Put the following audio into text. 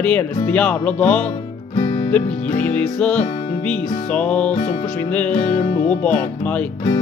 Eneste jævla dag. Det blir ingen vise, den visa som forsvinner nå bak meg.